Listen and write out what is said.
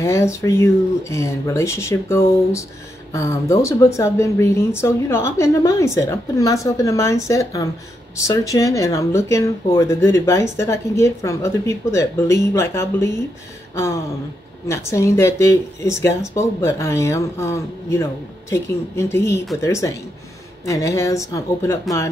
Has for You and Relationship Goals. Those are books I've been reading. So, you know, I'm in the mindset. I'm putting myself in the mindset. I'm searching and I'm looking for the good advice that I can get from other people that believe like I believe. Not saying that it's gospel, but I am, you know, taking into heed what they're saying. And it has opened up my